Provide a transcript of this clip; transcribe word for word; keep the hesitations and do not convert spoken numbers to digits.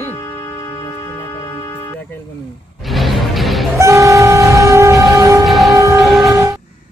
मस्ती ना करम, खिसिया गइल बनी।